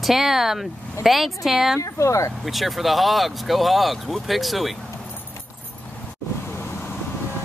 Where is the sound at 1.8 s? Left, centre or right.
Left.